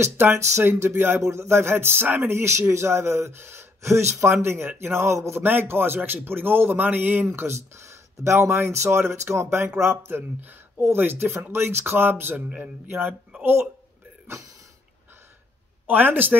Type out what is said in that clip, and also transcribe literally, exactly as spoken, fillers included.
Just don't seem to be able to. They've had so many issues over who's funding it. You know, well, the Magpies are actually putting all the money in because the Balmain side of it's gone bankrupt, and all these different leagues clubs and, and you know, all. I understand.